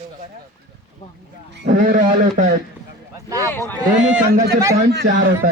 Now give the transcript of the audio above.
4 all होत आहेत. दोन्ही संघाचे पॉईंट 4 होत आहेत.